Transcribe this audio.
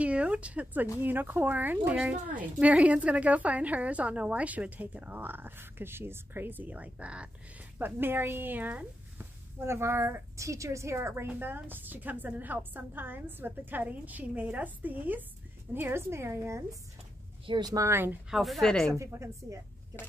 Cute. It's a unicorn. Marianne's going to go find hers. I don't know why she would take it off because she's crazy like that. But Marianne, one of our teachers here at Rainbow, she comes in and helps sometimes with the cutting. She made us these. And here's Marianne's. Here's mine. How fitting. So people can see it. Get it.